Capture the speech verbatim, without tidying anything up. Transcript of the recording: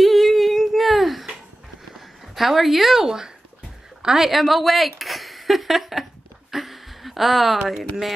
How are you? I am awake. Oh man.